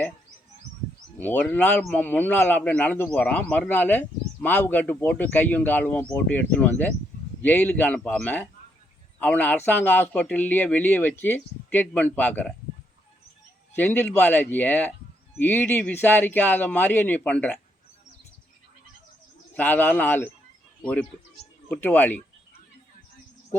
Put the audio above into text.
ஒரு நாள் முன்னாள் அப்படியே நடந்து போகிறான், மறுநாள் மாவு கட்டு போட்டு கையும் காலும் போட்டு எடுத்துன்னு வந்து ஜெயிலுக்கு அனுப்பாமல் அவனை அரசாங்க ஹாஸ்பிட்டல்லையே வெளியே வச்சு ட்ரீட்மெண்ட் பார்க்குற. செந்தில் பாலாஜியை இடி விசாரிக்காத மாதிரியே நீ பண்ணுற. சாதாரண ஆள், ஒரு குற்றவாளி.